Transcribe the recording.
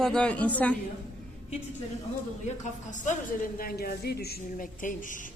Kadar insan. Hititlerin Anadolu'ya Kafkaslar üzerinden geldiği düşünülmekteymiş.